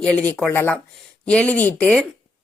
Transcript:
எழுதி கொள்ளலாம். எழுதிட்டு